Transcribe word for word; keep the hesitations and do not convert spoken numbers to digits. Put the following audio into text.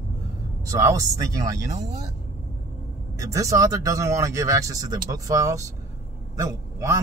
So I was thinking like, you know what? If this author doesn't want to give access to their book files, then why am